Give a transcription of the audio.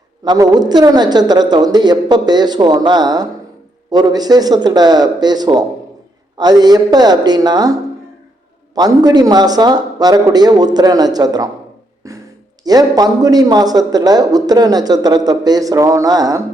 நம்ம உத்திர நட்சத்திரத்தை வந்து எப்போ பேசுவோன்னா, ஒரு விசேஷத்தில் பேசுவோம். அது எப்போ அப்படின்னா, பங்குனி மாதம் வரக்கூடிய உத்திர நட்சத்திரம். ஏன் பங்குனி மாதத்தில் உத்திர நட்சத்திரத்தை பேசுகிறோன்னா,